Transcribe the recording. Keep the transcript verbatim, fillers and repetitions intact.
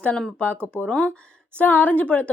தான் நம்ம பார்க்க போகிறோம். ஸோ ஆரஞ்சு பழத்தை.